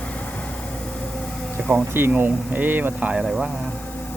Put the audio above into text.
เจ้าของที่งง เอ๊ะมาถ่ายอะไรวะ